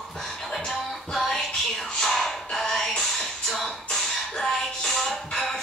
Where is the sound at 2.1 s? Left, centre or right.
Centre.